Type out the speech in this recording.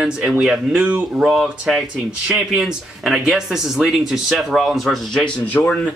And we have new Raw Tag Team Champions, and I guess this is leading to Seth Rollins versus Jason Jordan.